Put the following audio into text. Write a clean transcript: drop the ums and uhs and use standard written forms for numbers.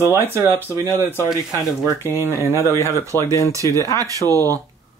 The lights are up, so we know that it's already kind of working, and now that we have it plugged into the actual